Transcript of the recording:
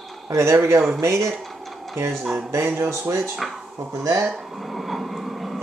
Okay, there we go. We've made it. Here's the banjo switch. Open that.